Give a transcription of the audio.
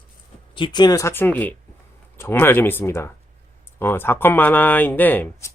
집주인은 사춘기 정말 재밌습니다. 4컷 만화인데.